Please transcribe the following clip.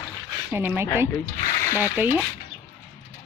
Cây này mấy ký? 3 ký á.